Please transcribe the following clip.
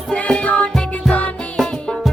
অনেক জানি।